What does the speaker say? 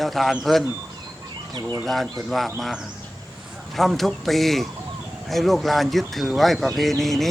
จ้าทานเพิ่น แต่โบราณเพิ่นว่ามา ทำทุกปี ให้ลูกหลานยึดถือไว้ประเพณีนี้